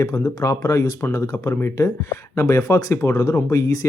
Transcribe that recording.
வந்து ப்ராப்பராக யூஸ் பண்ணதுக்கப்புறமேட்டு நம்ம எஃபாக்சி போடுறது ரொம்ப ஈஸியாக.